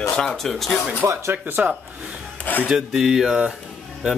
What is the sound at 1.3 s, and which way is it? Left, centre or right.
Speech, right.